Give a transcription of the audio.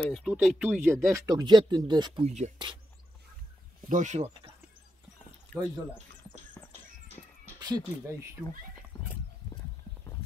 Jest tutaj, tu idzie deszcz, to gdzie ten deszcz pójdzie? Do środka, do izolacji. Przy tym wejściu.